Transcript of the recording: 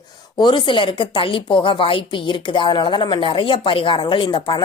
ஒரு சிலருக்கு தள்ளி போக வாய்ப்பு இருக்குது. அதனாலதான் நம்ம நிறைய பரிகாரங்கள் இந்த பண